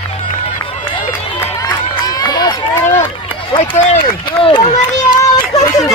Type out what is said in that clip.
Come on, Savannah. Right there. Go. Lydia.